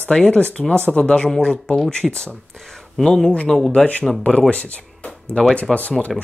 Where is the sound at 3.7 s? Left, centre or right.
Left.